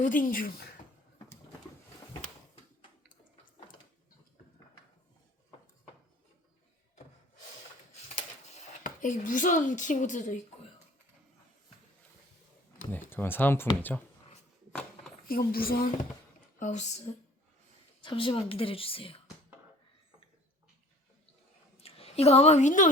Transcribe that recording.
로딩 중. 여기 무선 키보드도 있고요. 네, 그건 사은품이죠. 이건 무선 마우스. 잠시만 기다려주세요. 이거 아마 윈도우.